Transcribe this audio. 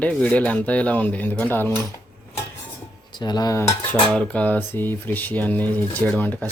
వీడియోలు ఎంత ఇలా ఉంది, ఎందుకంటే ఆల్మోస్ట్ చాలా చారు కాసి ఫ్రెష్ అన్నీ ఇచ్చేయడం అంటే కష్టం.